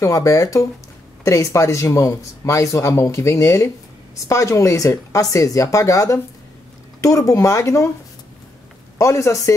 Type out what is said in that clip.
Aberto, 3 pares de mãos, mais a mão que vem nele. Spadium Laser acesa e apagada. Turbo Magnum. Olhos acesos.